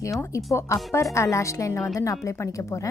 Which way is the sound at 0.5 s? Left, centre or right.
Left.